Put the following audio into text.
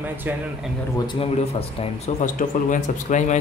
My channel and you are watching my video first time. So first of all, go and subscribe my